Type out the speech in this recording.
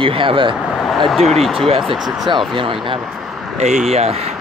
You have a duty to ethics itself. You know, you have a